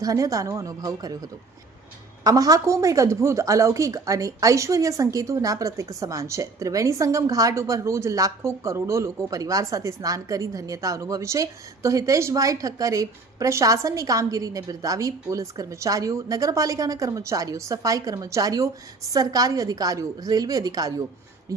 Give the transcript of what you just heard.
ધન્યતાનો અનુભવ કર્યો હતો. આ મહાકુંભ એક અદ્ભુત, અલૌકિક અને ઐશ્વર્ય સંકેતોના પ્રતીક સમાન છે. ત્રિવેણી સંગમ ઘાટ ઉપર રોજ લાખો કરોડો લોકો પરિવાર સાથે સ્નાન કરી ધન્યતા અનુભવે છે. તો હિતેશભાઈ ઠક્કરે પ્રશાસનની કામગીરીને બિરદાવી પોલીસ કર્મચારીઓ, નગરપાલિકાના કર્મચારીઓ, સફાઈ કર્મચારીઓ, સરકારી અધિકારીઓ, રેલવે અધિકારીઓ.